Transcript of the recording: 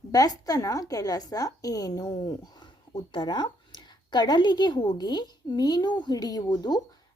ಬೆಸ್ತನ ಕೆಲಸ ಏನು? ಉತ್ತರ: ಕಡಲಿಗೆ ಹೋಗಿ ಮೀನು ಹಿಡಿಯುವುದು.